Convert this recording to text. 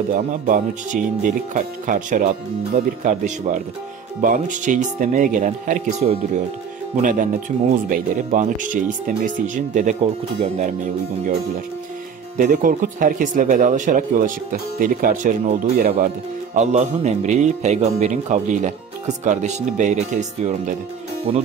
Ama Banu Çiçek'in Deli Karçar adında bir kardeşi vardı. Banu Çiçek'i istemeye gelen herkesi öldürüyordu. Bu nedenle tüm Oğuz beyleri Banu Çiçek'i istemesi için Dede Korkut'u göndermeye uygun gördüler. Dede Korkut herkesle vedalaşarak yola çıktı. Deli Karçar'ın olduğu yere vardı. Allah'ın emri, peygamberin kavliyle kız kardeşini Beyrek'e istiyorum dedi. Bunu